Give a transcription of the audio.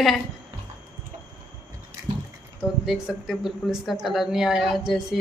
तो देख सकते हो बिल्कुल इसका कलर नहीं आया, जैसे।